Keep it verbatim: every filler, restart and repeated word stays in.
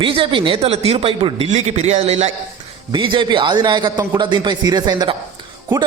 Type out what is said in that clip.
BJP నేతల తీరుపై ఇప్పుడు ఢిల్లీకి ఫిర్యాదులు. బీజేపీ అధినాయకత్వం కూడా దీనిపై సీరియస్ అయిందట. కూటమి.